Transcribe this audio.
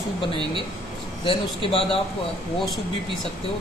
Soup बनाएंगे, then उसके बाद आप वो सूप भी पी सकते हो।